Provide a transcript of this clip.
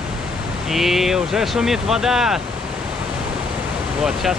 И уже шумит вода. Вот, сейчас.